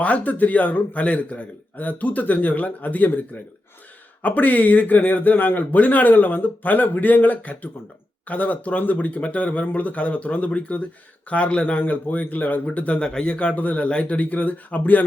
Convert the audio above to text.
வாழ்த்த தெரியாதவர்களும் பல இருக்கிறார்கள். அதாவது தூத்த தெரிஞ்சவர்களால் அதிகம் இருக்கிறார்கள். அப்படி இருக்கிற நேரத்தில் நாங்கள் வெளிநாடுகளில் வந்து பல விடயங்களை கற்றுக்கொண்டோம். கதவை திறந்து பிடிக்க, மற்றவர் வரும்பொழுது கதவை திறந்து பிடிக்கிறது, காரில் நாங்கள் போய்க்கல விட்டு தந்த கையை காட்டுறது, இல்லை லைட் அடிக்கிறது, அப்படியான.